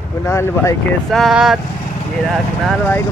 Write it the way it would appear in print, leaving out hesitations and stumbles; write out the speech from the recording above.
कुणाल भाई के साथ। ये रहा कुणाल भाई को।